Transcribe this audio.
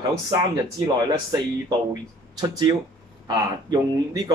響3日之內咧四度出招啊，用呢個。